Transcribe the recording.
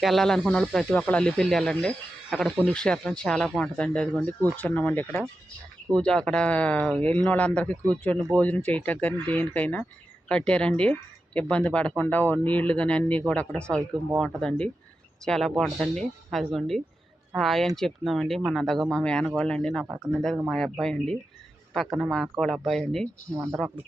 వెళ్ళాలనుకున్న వాళ్ళు ప్రతి ఒక్కళ్ళు అల్లిపల్లి వెళ్ళండి. అక్కడ పుణ్యక్షేత్రం చాలా బాగుంటుందండి. అదిగోండి కూర్చున్నామండి ఇక్కడ. అక్కడ వెళ్ళిన వాళ్ళందరికీ కూర్చొని భోజనం చేయటం కానీ దేనికైనా కట్టారండి. ఇబ్బంది పడకుండా నీళ్లు కానీ అన్నీ కూడా అక్కడ సౌకర్యం బాగుంటుందండి. చాలా బాగుంటుందండి. అదిగోండి హాయ్ అని చెప్తున్నామండి. మన దగ్గర మా మేనగోళ్ళు అండి, నా పక్కన దగ్గర మా అబ్బాయి అండి, పక్కన మా అక్క వాళ్ళ అబ్బాయి అండి. మేమందరం అక్కడ.